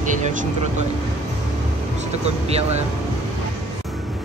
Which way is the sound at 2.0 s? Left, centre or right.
Centre.